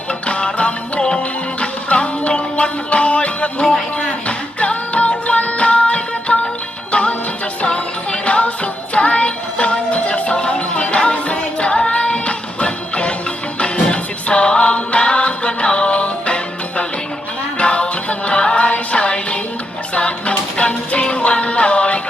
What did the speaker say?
มารำวง รำวงวันลอยกระทง มีหลายท่าเลยนะ รำวงวันลอยกระทงบุญจะส่งให้เราสุขใจ บุญจะส่งให้เราสุขใจ วันเพ็ญเดือน12น้ำก็นองเต็มตลิ่ง เราทั้งหลายชายหญิงสนุกกันจริงวันลอยก